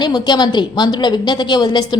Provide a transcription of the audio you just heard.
ముఖ్యమంత్రి మంత్రుల విజ్ఞతకే వదిలేస్తున్నారు.